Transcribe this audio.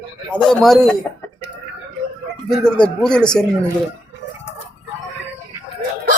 அதே மாதிரி இருக்கிறத பூதியில் சேருன்னு நினைக்கிறேன்.